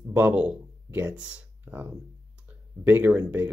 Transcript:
bubble gets bigger and bigger.